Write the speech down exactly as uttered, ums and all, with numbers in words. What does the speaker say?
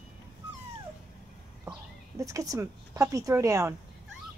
Oh, let's get some puppy throwdown.